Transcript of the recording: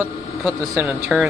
Put this in and turn.